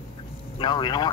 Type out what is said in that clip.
No, you don't.